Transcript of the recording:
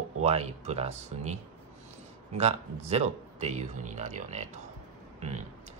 Y プラス2が0っていう風になるよねと。うん。